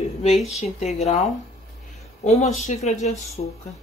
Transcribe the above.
Leite integral, uma xícara de açúcar.